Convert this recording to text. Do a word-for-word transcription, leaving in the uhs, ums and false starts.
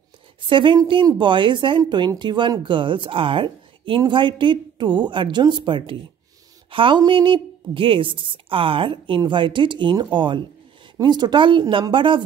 Seventeen boys and twenty one girls are invited to Arjun's party. How many guests are invited in all? Means total number of.